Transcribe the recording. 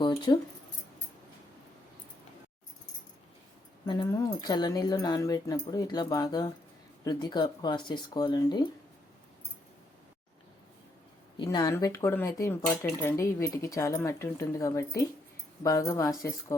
మనము చల్లనీళ్ళు నానబెట్టినప్పుడు ఇట్లా బాగా రుద్ది వాష్ చేసుకోవాలండి. ఈ నానబెట్టుకోవడం అయితే ఇంపార్టెంట్ అండి. వీటికి చాలా మట్టి ఉంటుంది కాబట్టి బాగా వాష్ చేసుకోవాలి.